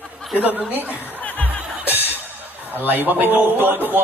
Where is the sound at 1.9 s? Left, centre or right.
Right.